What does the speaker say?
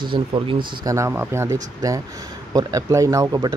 फॉरगिंग्स इसका नाम आप यहाँ देख सकते हैं और अप्लाई now का बटन।